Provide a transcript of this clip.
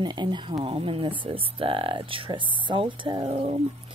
And home, and this is the Tresalto.